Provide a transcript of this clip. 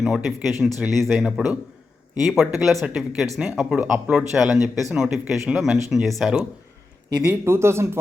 Notifications release అయినప్పుడు ఈ particular సర్టిఫికేట్స్ని అప్పుడు అప్లోడ్ చేయాలని చెప్పేసి నోటిఫికేషన్లో మెన్షన్ చేశారు. ఇది 2000.